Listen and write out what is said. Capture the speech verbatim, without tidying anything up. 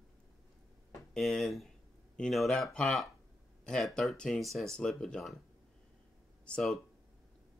And, you know, that pop had thirteen cent slippage on it. So